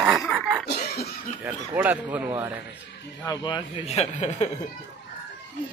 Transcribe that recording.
यार, तू कोड़ा तो कौन आ रहा है? क्या बात है यार।